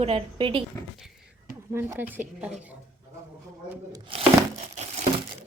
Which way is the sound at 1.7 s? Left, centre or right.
Centre.